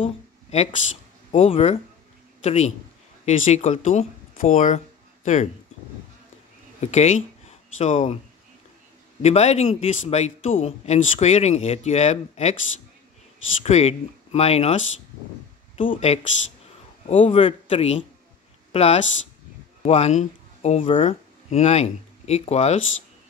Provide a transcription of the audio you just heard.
2x over 3 is equal to 4 thirds. Okay, so dividing this by 2 and squaring it, you have x squared minus 2x over 3 plus 1 over 9 equals